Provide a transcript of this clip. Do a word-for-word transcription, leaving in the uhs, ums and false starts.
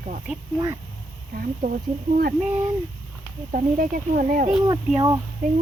ก็ สิบงวด สามตัวสิบงวด แม่น ตอนนี้ได้แค่งวดแล้ว ได้งวดเดียว ได้